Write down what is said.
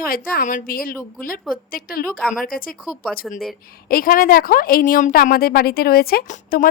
হয়তো আমার বিয়ের লুকগুলোর প্রত্যেকটা লুক আমার কাছে খুব পছন্দের। এইখানে দেখো এই নিয়মটা আমাদের বাড়িতে রয়েছে। তোমাদের।